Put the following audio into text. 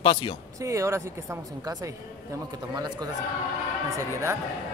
Espacio. Sí, ahora sí que estamos en casa y tenemos que tomar las cosas en seriedad.